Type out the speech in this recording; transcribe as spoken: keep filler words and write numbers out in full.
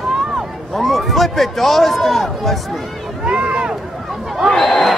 One more. Flip it, Dawes. God bless me.